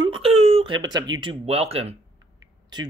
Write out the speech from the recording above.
Hey, what's up, YouTube? Welcome to